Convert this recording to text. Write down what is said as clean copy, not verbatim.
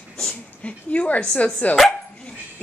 You are so silly.